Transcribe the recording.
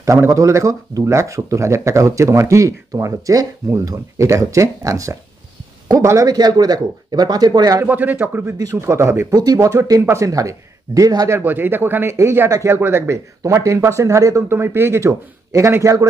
তার মানে কত হলো দেখো, 2,70,000 টাকা হচ্ছে তোমার কি, তোমার হচ্ছে মূলধন। এটা হচ্ছে অ্যান্সার। খুব ভালোভাবে খেয়াল করে দেখো। এবার পাঁচের পরে আর বছরে চক্রবৃদ্ধি সুদ কত হবে? প্রতি বছর 10% হারে 1,500 বছর। এই দেখো এখানে এই জায়গাটা খেয়াল করে দেখবে, তোমার 10% হারে তুমি পেয়ে গেছো। এখানে খেয়াল করে।